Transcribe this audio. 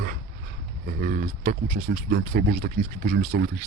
tak uczą swoich studentów, albo że taki niski poziom jest całej tej